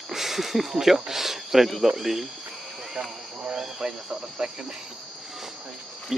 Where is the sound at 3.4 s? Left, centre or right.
Right.